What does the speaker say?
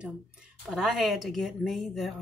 But I had to get me the